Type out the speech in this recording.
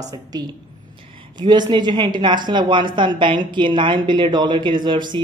सकती। यूएस ने जो है इंटरनेशनल अफगानिस्तान बैंक के $9 बिलियन के रिजर्व।